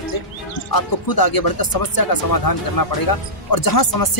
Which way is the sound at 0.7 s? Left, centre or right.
Left.